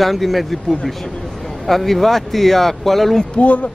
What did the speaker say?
Usando i mezzi pubblici. Arrivati a Kuala Lumpur,